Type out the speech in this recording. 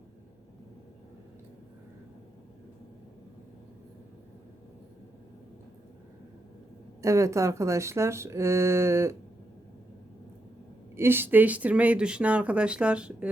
Evet arkadaşlar, iş değiştirmeyi düşünen arkadaşlar.